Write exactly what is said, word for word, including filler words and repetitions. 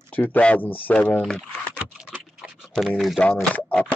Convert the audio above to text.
two thousand seven Panini Donruss.